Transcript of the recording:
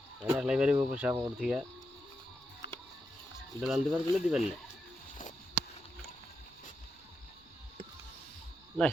একলাই বেরিব পয়সা পকেট থেকে। বেলাল দিবার গেলে দিবেন না। নাই।